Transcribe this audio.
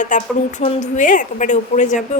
তারপর উঠোন ধুয়ে একেবারে ওপরে যাবে।